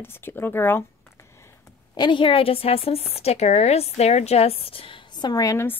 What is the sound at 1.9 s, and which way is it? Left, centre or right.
Speech, left.